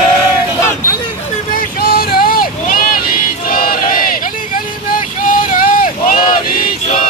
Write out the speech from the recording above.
गली गली में शोर है, गली गली में शोर है।